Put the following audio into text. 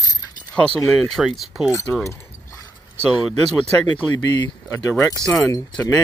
Hustleman traits pulled through. So this would technically be a direct son to